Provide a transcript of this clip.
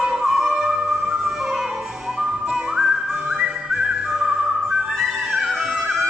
(no speech)